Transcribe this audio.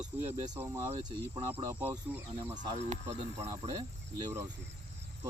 સુયા બેસવામાં આવે છે એ પણ આપણે અપાવશું અને એમાં સારું ઉત્પાદન પણ આપણે લેવડાવશું. તો.